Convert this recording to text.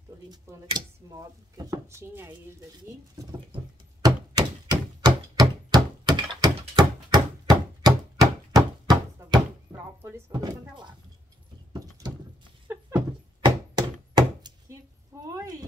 Tô limpando aqui esse módulo que eu já tinha ele ali. Tá voando própolis pra tudo quanto é lado. Que foi?